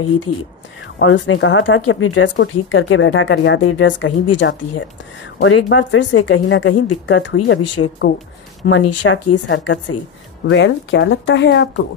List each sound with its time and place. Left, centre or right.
0.9 s speech: left
8.6 s speech: left
10.4 s speech: left